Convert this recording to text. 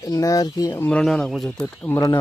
না আর কি মুড়া নেওয়া লাগবো, যেহেতু মুড়া নেওয়া।